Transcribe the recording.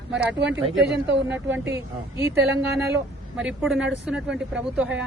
మరి అటువంటి ఉత్తేజంతో ఉన్నటువంటి ఈ తెలంగాణలో మరి ఇప్పుడు నడుస్తున్నటువంటి ప్రభుత్వ హయా.